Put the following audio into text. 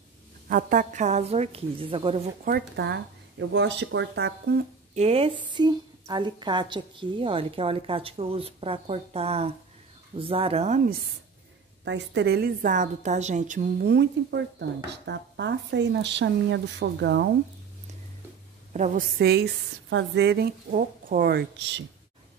atacar as orquídeas. Agora eu vou cortar. Eu gosto de cortar com esse alicate aqui, olha, que é o alicate que eu uso pra cortar os arames. Tá esterilizado, tá, gente? Muito importante, tá? Passa aí na chaminha do fogão pra vocês fazerem o corte.